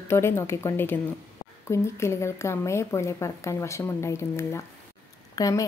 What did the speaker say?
നോക്കിക്കൊണ്ടിരുന്നു. കുഞ്ഞിക്കിളികൾക്ക് അമ്മയെപ്പോലെ പറക്കാൻ വശമുണ്ടായിരുന്നില്ല. ക്രമേണ.